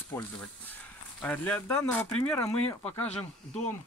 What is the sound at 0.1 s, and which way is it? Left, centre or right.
Speech, centre.